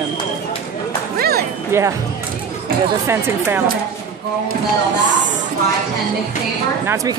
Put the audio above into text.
Really? Yeah. Yeah, the fencing family. Gold medal bout, 5'10" mixed saber. Not to be